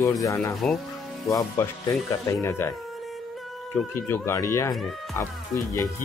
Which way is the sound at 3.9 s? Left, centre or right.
Centre.